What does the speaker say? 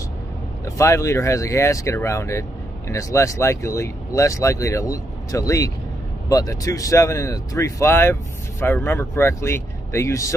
The 5 liter has a gasket around it, and it's less likely to leak. But the 2.7 and the 3.5, if I remember correctly, they use